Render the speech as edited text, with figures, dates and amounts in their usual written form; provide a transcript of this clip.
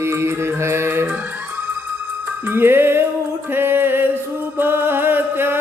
है। ये उठे सुबह।